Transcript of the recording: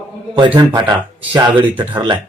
पैठण फाटा शहागड इथं ठरलाय.